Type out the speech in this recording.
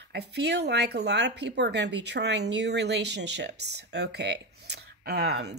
I feel like a lot of people are going to be trying new relationships. Okay.